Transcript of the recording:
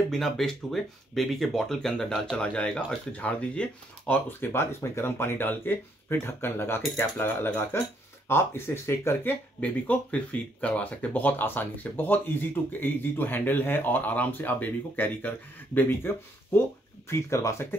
बिना वेस्ट हुए बेबी के बॉटल के अंदर डाल चला जाएगा। और इसे झाड़ दीजिए और उसके बाद इसमें गर्म पानी डाल के फिर ढक्कन लगा के कैप लगाकर आप इसे सेक करके बेबी को फिर फीड करवा सकते हैं बहुत आसानी से। बहुत easy to handle है और आराम से आप बेबी को कैरी कर बेबी को फीड करवा सकते हैं।